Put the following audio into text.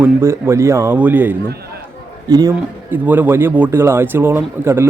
മുൻപ് വലിയ ആവോലിയായിരുന്നു. ഇനിയും ഇതുപോലെ വലിയ ബോട്ടുകൾ ആഴ്ചകളോളം കടലിൽ.